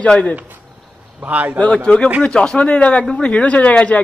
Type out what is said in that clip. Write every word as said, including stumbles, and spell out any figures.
জয়দেব। ভাই দেখো চোখে পুরো চশমা দিয়ে দেখো একদম পুরো হিরো সেজে গেছে।